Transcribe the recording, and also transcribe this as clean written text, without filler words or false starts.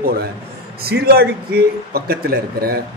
போல சீர்காழிக்கு பக்கத்தில் இருக்கிற